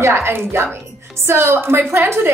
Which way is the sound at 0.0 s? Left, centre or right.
Right.